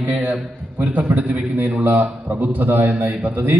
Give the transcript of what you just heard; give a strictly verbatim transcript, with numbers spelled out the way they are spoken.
പൊരുത്തപ്പെടുത്തി വെക്കുന്നതിനുള്ള പ്രബുദ്ധത എന്ന ഈ പദ്ധതി.